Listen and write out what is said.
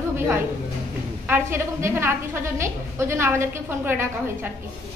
ধুবি হয়, আর সেরকম তো এখানে আত্মীয় স্বজন নেই, ওই জন্য আমাদেরকে ফোন করে ডাকা হয়েছে আর কি।